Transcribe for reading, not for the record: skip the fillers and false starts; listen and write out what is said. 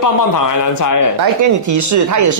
棒棒糖还难猜哎。来给你提示，它也是。